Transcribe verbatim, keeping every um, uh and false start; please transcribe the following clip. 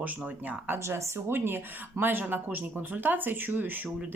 Кожного дня. Адже сьогодні майже на кожній консультації чую, що у людей.